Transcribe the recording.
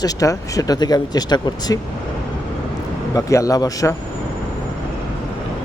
চেষ্টা, সেটা থেকে আমি চেষ্টা করছি। বাকি আল্লাহ ভরসা।